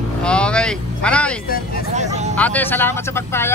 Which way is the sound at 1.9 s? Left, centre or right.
Centre.